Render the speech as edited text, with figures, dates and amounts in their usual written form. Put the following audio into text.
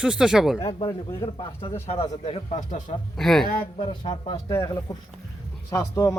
সুস্থ সবল। একবারে নিখুঁত। এখানে পাঁচটা যে সার আছে দেখেন, পাঁচটা সার। হ্যাঁ। একবারে সার পাঁচটা একলা খুব স্বাস্থ্য।